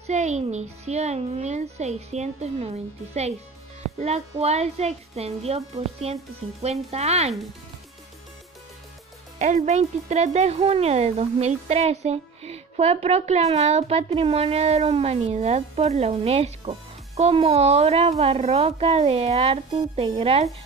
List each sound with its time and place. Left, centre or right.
0.0 s speech: right
4.0 s speech: right
6.6 s speech: right
9.4 s speech: right